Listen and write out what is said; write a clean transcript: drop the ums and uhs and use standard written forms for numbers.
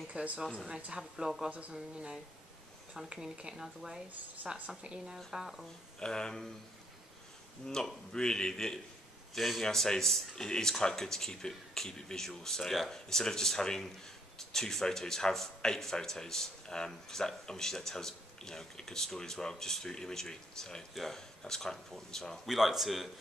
Thinkers rather than to have a blog rather than, you know, trying to communicate in other ways. Is that something you know about? Or? Not really. The only thing I say is it is quite good to keep it visual. So instead of just having two photos, have 8 photos, because that obviously that tells, you know, a good story as well, just through imagery. So that's quite important as well. We like to.